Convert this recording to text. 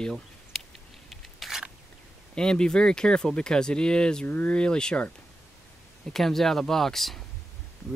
And be very careful because it is really sharp. It comes out of the box.